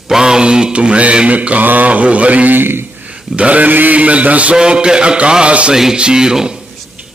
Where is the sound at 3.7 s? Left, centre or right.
Right.